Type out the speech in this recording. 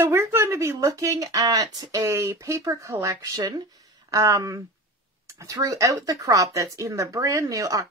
So we're going to be looking at a paper collection throughout the crop that's in the brand new